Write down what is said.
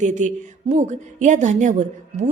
येते. मूग या धान्यावर.